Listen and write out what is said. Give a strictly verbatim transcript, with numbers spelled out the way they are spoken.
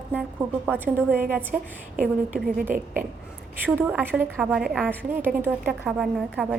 আপনার খুব পছন্দ হয়ে গেছে, এগুলো একটু ভেবে দেখবেন। শুধু আসলে খাবার, আসলে এটা কিন্তু একটা খাবার নয়, খাবার।